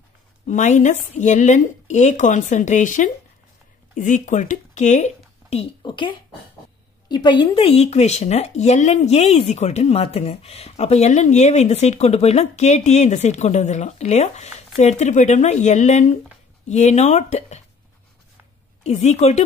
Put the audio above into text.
Minus ln A concentration is equal to KT. Okay, இப்போ இந்த ஈக்குவேஷனை ln A is equal to மாற்றுங்க. அப்போ ln ஏவை இந்த சைட் கொண்டு போயிடலாம், கேடிஏ இந்த சைட் கொண்டு வந்துடலாம் இல்லையா? ஸோ எடுத்துகிட்டு போயிட்டோம்னா ln A naught is equal to